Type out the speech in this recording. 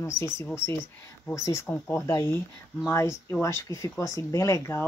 Não sei se vocês concordam aí, mas eu acho que ficou assim bem legal.